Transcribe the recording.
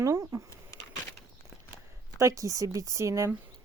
Ну, такі собі ціни.